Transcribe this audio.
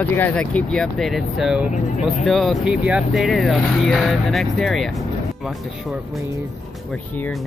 You guys, I keep you updated, so we'll still keep you updated. I'll see you in the next area. Walked a short ways. We're here.